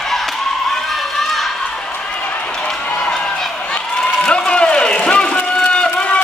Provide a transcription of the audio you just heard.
Number 8, Joseph.